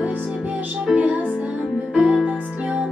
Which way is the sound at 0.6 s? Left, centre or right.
Right.